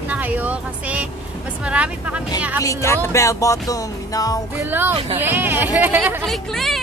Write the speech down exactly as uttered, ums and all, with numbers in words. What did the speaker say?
Na kayo kasi mas marami pa kami i-upload. Click at the bell button, you know. Below, yeah! Click, click, click!